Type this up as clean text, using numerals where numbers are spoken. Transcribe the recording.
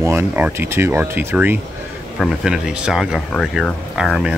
1, RT2, RT3 from Infinity Saga right here. Iron Man